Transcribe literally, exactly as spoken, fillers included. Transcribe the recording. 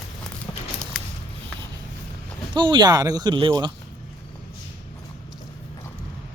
ทู่ยาเนี่ยก็ขึ้นเร็วเนาะ